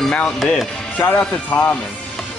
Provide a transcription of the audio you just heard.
Mount this. Shout out to Thomas.